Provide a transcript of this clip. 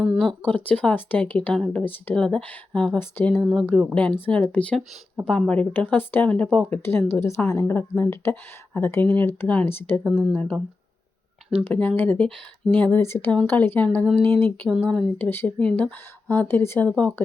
ഒന്ന് കുറച്ച് ഫാസ്റ്റാക്കിയിട്ടാണ് കേട്ടോ വെച്ചിട്ടുള്ളത്. ഫസ്റ്റ് തന്നെ നമ്മൾ ഗ്രൂപ്പ് ഡാൻസ് കളിപ്പിച്ചു. അപ്പോൾ അമ്പാടിക്കുട്ടൻ ഫസ്റ്റ് അവന്റെ പോക്കറ്റിൽ എന്തോ ഒരു സാധനം കിടക്കുന്ന കണ്ടിട്ട് അതൊക്കെ ഇങ്ങനെ എടുത്ത് കാണിച്ചിട്ടൊക്കെ നിന്ന് കേട്ടോ. അപ്പം ഞാൻ കരുതി ഇനി അത് വെച്ചിട്ട് അവൻ കളിക്കാണ്ടെങ്കിൽ ഇനി നിൽക്കുമെന്ന് പറഞ്ഞിട്ട്, പക്ഷേ വീണ്ടും തിരിച്ചത്.